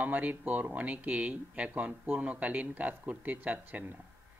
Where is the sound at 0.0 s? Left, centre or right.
Right.